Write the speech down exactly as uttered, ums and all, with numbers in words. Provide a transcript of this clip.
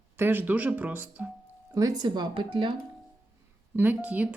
Теж дуже просто. Лицева петля, накид.